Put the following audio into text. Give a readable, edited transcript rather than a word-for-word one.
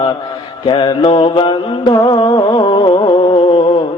কেন বান্ধ?